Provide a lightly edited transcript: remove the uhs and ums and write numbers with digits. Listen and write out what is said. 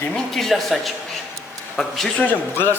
Demin Tillas'tan çıkmış. Bak bir şey söyleyeceğim. Bu kadar.